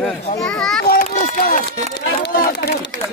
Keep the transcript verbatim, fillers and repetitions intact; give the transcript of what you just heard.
বড় পুরস্কার।